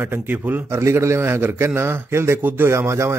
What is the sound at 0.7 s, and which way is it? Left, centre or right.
A man's voice, right.